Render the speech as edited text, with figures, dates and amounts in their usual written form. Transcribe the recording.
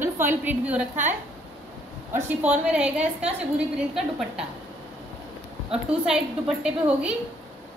Foil print भी हो रखा है और शिफॉन में रहेगा इसका शिबोरी प्रिंट का दुपट्टा और टू साइड दुपट्टे पे होगी।